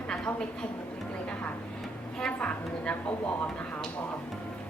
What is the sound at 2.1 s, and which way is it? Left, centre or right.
Speech, centre.